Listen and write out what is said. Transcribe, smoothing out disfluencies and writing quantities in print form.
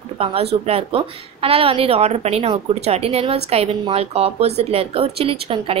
கொடுப்பாங்க, சூப்பராக இருக்கும். அதனால் வந்து இதை ஆர்டர் பண்ணி நாங்கள் குடிச்சாட்டி நிர்மல் ஸ்கைவின் மால்க்கு ஆப்போசிட்டில் இருக்க ஒரு சில்லி சிக்கன் கடை.